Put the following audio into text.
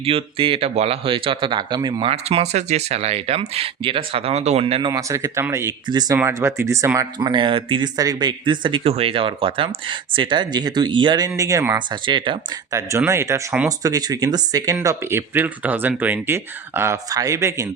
ভিডিওতে এটা বলা হয়েছে, অর্থাৎ আগামী মার্চ মাসের যে স্যালারিটা, যেটা সাধারণত অন্যান্য মাসের ক্ষেত্রে আমরা 31শে মার্চ বা 30শে মার্চ, মানে 30 তারিখ বা 31 তারিখে হয়ে যাওয়ার কথা, সেটা যেহেতু ইয়ার এন্ডিংয়ের মাস আছে এটা, তার জন্য এটা সমস্ত কিছুই কিন্তু 2nd of April 2025-এ কিন্তু।